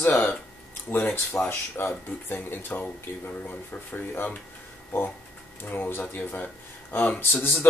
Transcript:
Is a Linux flash boot thing Intel gave everyone for free. Well, anyone was at the event. So this is the